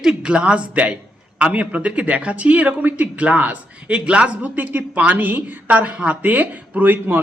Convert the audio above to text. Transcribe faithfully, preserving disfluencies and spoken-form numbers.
একটি গ্লাস দেয়। আমি আপনাদেরকে দেখাচ্ছি এরকম একটি গ্লাস। এই গ্লাস ভর্তি একটি পানি তার হাতে পুরোহিত।